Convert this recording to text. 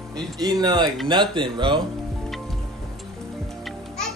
He's eating that like nothing, bro.